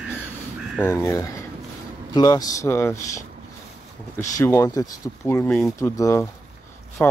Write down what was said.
And yeah, plus she wanted to pull me into the